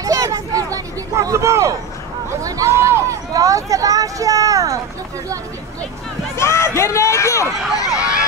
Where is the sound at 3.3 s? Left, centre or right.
Right.